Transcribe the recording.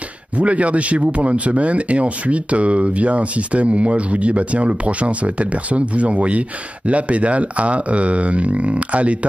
Vous la gardez chez vous pendant une semaine et ensuite, via un système où moi je vous dis, bah tiens, le prochain ça va être telle personne, vous envoyez la pédale à l'état.